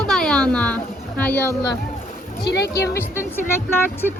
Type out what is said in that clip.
Oldu ayağına? Hay Allah. Çilek yemiştin, çilekler çıktı.